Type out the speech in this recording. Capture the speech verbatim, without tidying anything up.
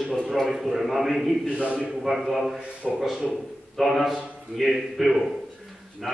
Kontroli, które mamy, nigdy żadnych uwag do, po prostu do nas nie było.